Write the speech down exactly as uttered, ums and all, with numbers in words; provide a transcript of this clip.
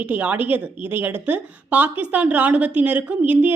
வேட்டையாடியது. இதையடுத்து பாகிஸ்தான் ராணுவத்தினருக்கும் இந்திய.